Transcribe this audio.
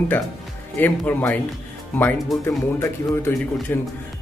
M for mind, mind বলতে মনটা কীভাবে তৈরি করছেন।